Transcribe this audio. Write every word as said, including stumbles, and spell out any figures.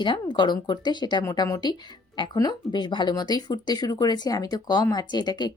গরম করতে, সেটা মোটামুটি এখনও বেশ ভালো মতোই ফুটতে শুরু করেছে। আমি তো কম আছে এটাকে।